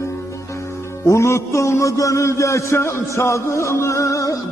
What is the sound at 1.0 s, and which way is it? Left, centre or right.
A man's voice, left.